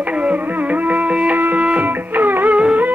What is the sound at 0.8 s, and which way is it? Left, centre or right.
Music, right.